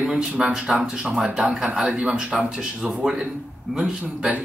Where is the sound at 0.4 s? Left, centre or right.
Centre.